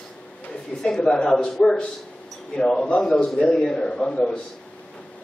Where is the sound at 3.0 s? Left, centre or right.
Centre.